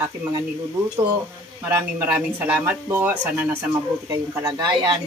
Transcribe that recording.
Aking mga niluluto. Maraming maraming salamat po. Sana nasa mabuti kayong kalagayan.